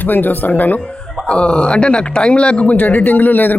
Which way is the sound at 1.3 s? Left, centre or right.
Left.